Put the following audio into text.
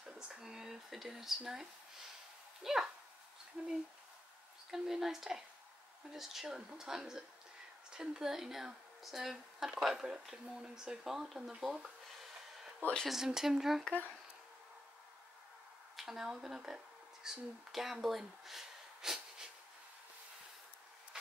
Brother's coming over for dinner tonight. Yeah, it's gonna be a nice day. We're just chilling. What time is it? It's 10:30 now. So had quite a productive morning so far. Done the vlog, watching some Tim Tracker, and now we're gonna do some gambling.